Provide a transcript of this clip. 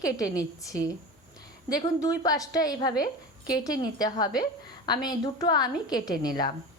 কেটে নিচ্ছি। দেখুন, দুই পাশটা এইভাবে কেটে নিতে হবে। আমি দুটো আমই কেটে নিলাম।